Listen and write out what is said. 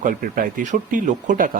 প্রকল্পের প্রায় 63 লক্ষ টাকা।